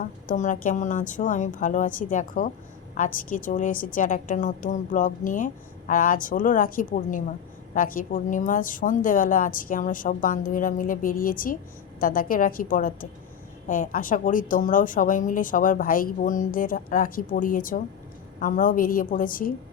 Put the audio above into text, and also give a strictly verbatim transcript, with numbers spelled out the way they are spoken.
তোমরা কেমন আছো? আমি ভালো আছি। দেখো, আজকে চলে এসেছি আর একটা নতুন ব্লগ নিয়ে। আর আজ হলো রাখি পূর্ণিমা। রাখি পূর্ণিমা সন্ধেবেলা আজকে আমরা সব বান্ধবীরা মিলে বেরিয়েছি দাদাকে রাখি পরাতে। হ্যাঁ, আশা করি তোমরাও সবাই মিলে সবার ভাই বোনদের রাখি পরিয়েছো। আমরাও বেরিয়ে পড়েছি।